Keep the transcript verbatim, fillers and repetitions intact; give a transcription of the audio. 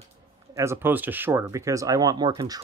as opposed to shorter because I want more control.